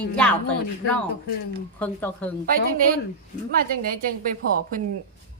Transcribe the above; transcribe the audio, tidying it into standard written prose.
ยาวเติบเนาะ ครึ่งต่อครึ่ง ครึ่งต่อครึ่ง ไปจั่งใด มาจั่งใดจั่งไปพ้อเพิ่น